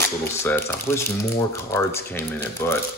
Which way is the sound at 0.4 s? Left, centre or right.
Centre.